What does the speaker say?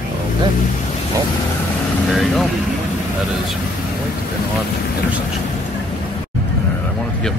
Okay, well, there you go. That is Point and Odd intersection. Alright, I wanted to get